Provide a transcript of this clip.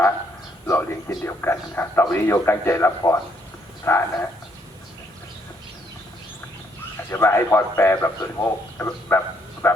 หล่อเลี้ยงเช่นเดียวกันต่อไปนี้โยมตั้งใจรับพร ฐานนะ อาจจะมาให้พรแปลแบบส่วนโมกแบบ